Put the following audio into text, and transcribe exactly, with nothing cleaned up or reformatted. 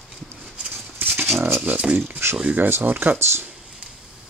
Uh, let me show you guys how it cuts.